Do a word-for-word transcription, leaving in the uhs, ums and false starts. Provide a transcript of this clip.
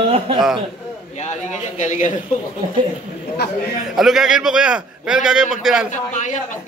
Ah. Yari ka dyan, galingan mo. Ano gagawin mo, kuya? Kaya gagawin pag tinalo? Bayan, pag.